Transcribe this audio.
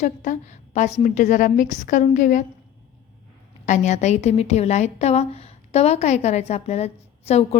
शकता. 5 मिनटं जरा मिक्स करून घेऊयात. आणि आता इथे मी ठेवला आहे तवा. तवा काय करायचा आपल्याला चौकोन.